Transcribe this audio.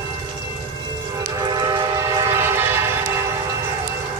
(no speech)